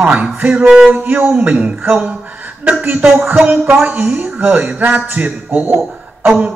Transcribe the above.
Hỏi Phêrô yêu mình không? Đức Kitô không có ý gợi ra chuyện cũ. Ông.